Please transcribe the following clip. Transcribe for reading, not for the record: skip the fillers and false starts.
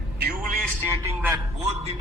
Duly stating that both the